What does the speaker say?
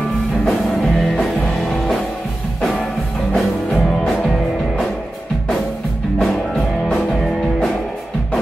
(no speech)